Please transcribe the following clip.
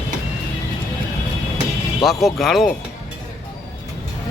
તો આખો ઘાણો.